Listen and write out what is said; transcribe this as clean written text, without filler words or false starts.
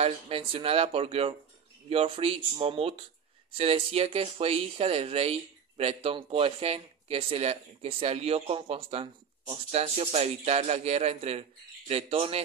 Mencionada por Geoffrey Monmouth, se decía que fue hija del rey bretón Coelgen, que se alió con Constancio para evitar la guerra entre bretones.